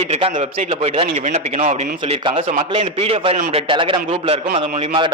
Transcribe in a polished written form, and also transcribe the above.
இருக்கு. அந்த வெப்சைட்ல போயிட்டு தான் நீங்க விண்ணப்பிக்கணும் அப்படின்னு சொல்லியிருக்காங்க. ஸோ மக்களே, இந்த PDF file நம்மளுடைய டெலிகிராம் குரூப்ல இருக்கும். அது மூலியமாக.